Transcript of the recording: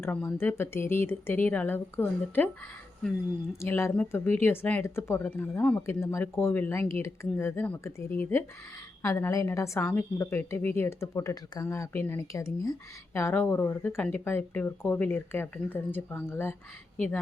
வந்து இப்போ தெரியுது. தெரிகிற அளவுக்கு வந்துட்டு எல்லாருமே இப்போ வீடியோஸ்லாம் எடுத்து போடுறதுனால தான் நமக்கு இந்த மாதிரி கோவில்லாம் இங்கே இருக்குங்கிறது நமக்கு தெரியுது. அதனால் என்னடா சாமி கும்பிட போயிட்டு வீடியோ எடுத்து போட்டுட்ருக்காங்க அப்படின்னு நினைக்காதீங்க. யாரோ ஒருவருக்கு கண்டிப்பாக இப்படி ஒரு கோவில் இருக்குது அப்படின்னு தெரிஞ்சுப்பாங்கள்ல. இதுதான்.